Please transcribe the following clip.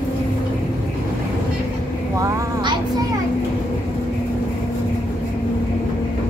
Wow. I'd say I.